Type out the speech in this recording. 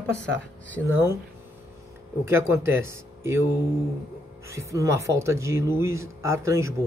Passar, senão o que acontece? Eu, se numa falta de luz, há transbordo.